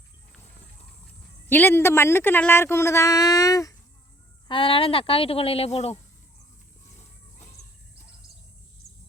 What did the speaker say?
இல்லை, இந்த மண்ணுக்கு நல்லா இருக்கும்னு தான். அதனால் இந்த அக்கா வீட்டு கொல்லையிலே போடும்.